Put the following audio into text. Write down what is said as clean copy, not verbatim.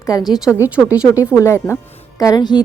कारण जी सगळी छोटी छोटी फुलं आहेत ना, कारण ही.